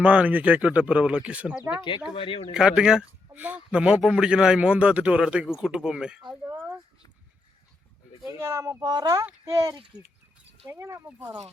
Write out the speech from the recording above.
அம்மா, நீங்கள் கேக் வெட்ட போகிற ஒரு லொக்கேஷன் காட்டுங்க. இந்த மோப்பம் பிடிக்க நாய் மோந்தாத்துட்டு ஒரு இடத்துக்கு கூட்டு போமே. எங்க நாம போறோம்? தேருக்கு. எங்க நாம போறோம்?